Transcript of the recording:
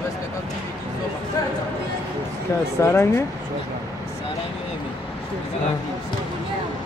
کە سارای نوێ؟ سارای نوێ.